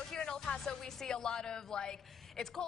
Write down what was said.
Here in El Paso, we see a lot of like, it's cold.